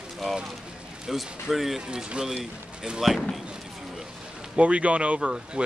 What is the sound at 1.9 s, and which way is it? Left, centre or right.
Speech, centre.